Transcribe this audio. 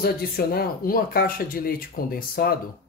Vamos adicionar uma caixa de leite condensado.